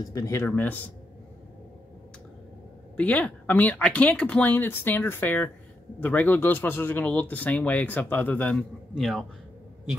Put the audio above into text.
It's been hit or miss. But yeah, I mean, I can't complain. It's standard fare. The regular Ghostbusters are going to look the same way, except other than, you know, you